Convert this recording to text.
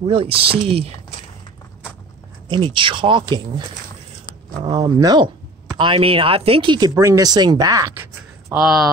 Really see any chalking. No. I mean, I think he could bring this thing back.